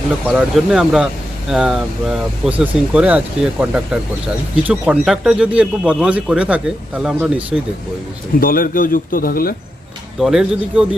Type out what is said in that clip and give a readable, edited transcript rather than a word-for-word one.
এগুলো করার জন্য আমরা প্রসেসিং করে আজকে কন্ট্রাক্টর করছে। আজকে কিছু কন্ট্রাক্টর যদি এরকম বদমাশি করে থাকে, তাহলে আমরা নিশ্চয়ই দেখবো এই বিষয়ে। দলের কেউ যুক্ত থাকলে? দলের যদি কেউ।